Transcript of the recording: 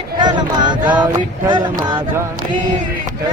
विठ्ठल माझा, विठ्ठल माझा, मी विठ्ठल.